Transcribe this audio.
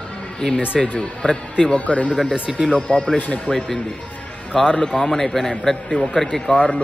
ఈ మెసేజ్ ప్రతి ఒక్కరు, ఎందుకంటే సిటీలో పాపులేషన్ ఎక్కువైపోయింది, కార్లు కామన్ అయిపోయినాయి, ప్రతి ఒక్కరికి కార్లు.